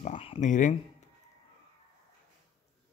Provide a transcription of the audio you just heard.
Miren.